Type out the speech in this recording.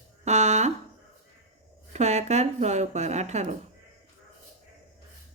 আ ঠয়াকার রয়কার 18।